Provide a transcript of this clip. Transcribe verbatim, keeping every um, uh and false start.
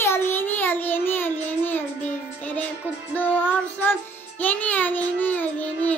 Yıl, yeni yıl, yeni yıl, yeni yıl bizlere kutlu olsun. Yeni yıl, yeni yıl, yeni yıl.